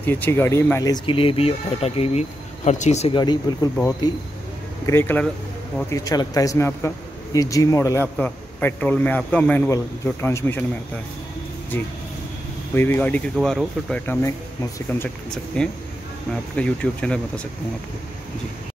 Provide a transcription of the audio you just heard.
ही अच्छी गाड़ी है, माइलेज के लिए भी और टोयोटा की भी, हर चीज़ से गाड़ी बिल्कुल बहुत ही ग्रे कलर बहुत ही अच्छा लगता है इसमें आपका। ये जी मॉडल है आपका, पेट्रोल में आपका मैनुअल जो ट्रांसमिशन में आता है जी। कोई भी गाड़ी की रिक्वायर हो तो टोयोटा में मुझसे कंसल्ट कर सकते हैं, मैं आपका यूट्यूब चैनल बता सकता हूँ आपको जी।